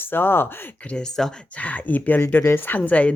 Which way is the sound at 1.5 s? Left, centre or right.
Left.